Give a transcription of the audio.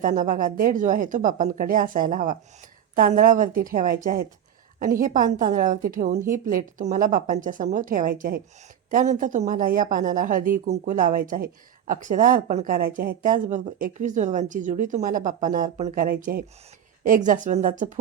त्यांना बघा, देठ जो आहे तो बाप्पांकडे असायला हवा. तांदळावरती ठेवायचे आहेत आणि हे पान तांदळावरती ठेवून ही प्लेट तुम्हाला बाप्पांच्या समोर ठेवायची आहे. त्यानंतर तुम्हाला या पानाला हळदी कुंकू लावायचं आहे, अक्षरा अर्पण करायचे आहे. त्याचबरोबर 21 दुर्वांची जुडी तुम्हाला बाप्पांना अर्पण करायची आहे. एक जास्वंदाचं फूल.